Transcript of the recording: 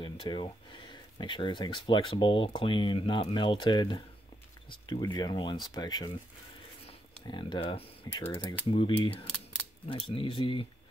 Into. Make sure everything's flexible, clean, not melted. Just do a general inspection and make sure everything's movie, nice and easy.